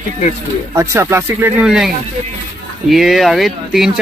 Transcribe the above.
Plates भी है। अच्छा, प्लास्टिक प्लेट भी मिल जाएंगे। ये आ गई 3।